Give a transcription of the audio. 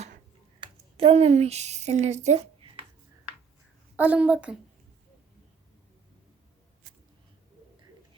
Görmemişsinizdir. Alın bakın.